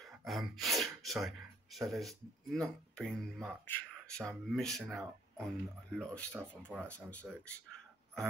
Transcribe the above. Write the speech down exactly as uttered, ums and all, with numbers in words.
Um, sorry, so there's not been much, so I'm missing out on a lot of stuff on Fallout seventy-six. Um,